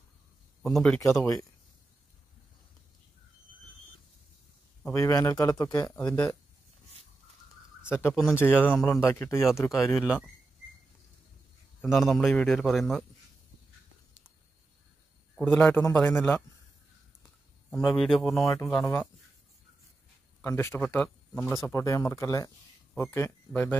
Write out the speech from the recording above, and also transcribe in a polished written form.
ഒന്നും പിടിക്കാതെ പോയി. അപ്പോൾ ഈ വേനൽക്കാലത്തൊക്കെ അതിന്റെ സെറ്റപ്പൊന്നും ചെയ്യാതെ നമ്മൾ ഉണ്ടാക്കിയിട്ട് യാതൊരു കാര്യമില്ല എന്നാണ് നമ്മൾ ഈ വീഡിയോയിൽ പറയുന്നത്. കൂടുതലായിട്ടൊന്നും പറയുന്നില്ല. നമ്മുടെ വീഡിയോ പൂർണ്ണമായിട്ടും കാണുക. കണ്ടിഷ്ടപ്പെട്ടാൽ നമ്മളെ സപ്പോർട്ട് ചെയ്യാൻ മറക്കല്ലേ. Okay, bye bye.